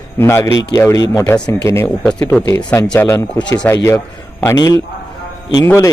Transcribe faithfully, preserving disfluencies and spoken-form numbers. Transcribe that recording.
नागरिक यावेळी मोठ्या संख्येने उपस्थित होते. संचालन कृषी सहाय्यक अनिल इंगोले.